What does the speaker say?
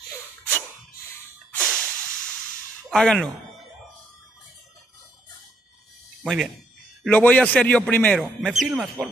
Háganlo. Muy bien. Lo voy a hacer yo primero. ¿Me filmas, por favor?